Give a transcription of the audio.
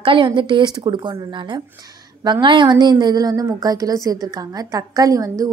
தக்காளி வந்து டேஸ்ட் கொடுக்கணுன்றனால வெங்காயம் வந்து இந்த இதில் வந்து 3/4 கிலோ சேர்த்துருக்காங்க. தக்காளி வந்து